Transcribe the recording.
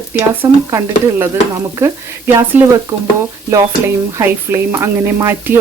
വ്യത്യാസം കണ്ടിട്ടുള്ളത് നമുക്ക് ഗ്യാസിൽ വെക്കുമ്പോൾ law flame, high flame അങ്ങനെ മാറ്റി.